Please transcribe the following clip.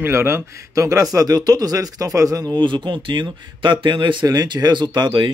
Melhorando. Então, graças a Deus, todos eles que estão fazendo uso contínuo, tá tendo excelente resultado aí.